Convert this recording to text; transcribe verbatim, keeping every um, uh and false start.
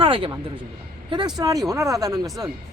원활하게 만들어줍니다. 혈액순환이 원활하다는 것은